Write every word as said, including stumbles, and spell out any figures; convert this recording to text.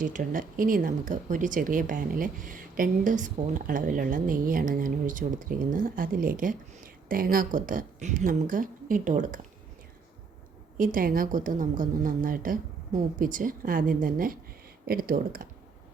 ിട്ടുണ്ട്. ഇനി നമുക്ക് ഒരു ചെറിയ പാനിൽ രണ്ട് സ്പൂൺ അളവിലുള്ള നെയ്യാണ് ഞാൻ ഒഴിച്ചു കൊടുത്തിരിക്കുന്നത്. അതിലേക്ക് തേങ്ങാക്കൊത്ത് നമുക്ക് ഇട്ട് കൊടുക്കാം. ഈ തേങ്ങാക്കൊത്ത് നമുക്കൊന്ന് നന്നായിട്ട് മൂപ്പിച്ച് ആദ്യം തന്നെ എടുത്തു കൊടുക്കാം.